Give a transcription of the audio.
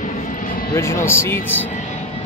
Original seats.